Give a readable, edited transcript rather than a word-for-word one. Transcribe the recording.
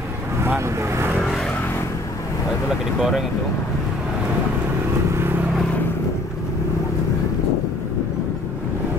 Mande. Nah, itu lagi digoreng itu.